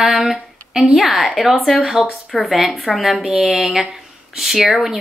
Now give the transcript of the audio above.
And yeah, it also helps prevent from them being sheer when you